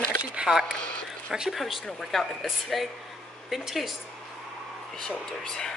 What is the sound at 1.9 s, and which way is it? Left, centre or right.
Speech, centre.